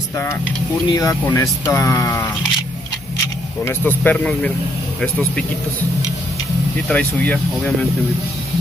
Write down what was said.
Está unida con estos pernos, mira, estos piquitos. Y trae su guía, obviamente, mira.